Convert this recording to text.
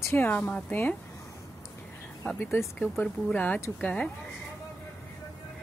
अच्छे आम आते हैं। अभी तो इसके ऊपर पूरा आ चुका है।